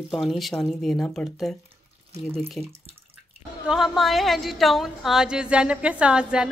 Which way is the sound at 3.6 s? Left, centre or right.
Centre.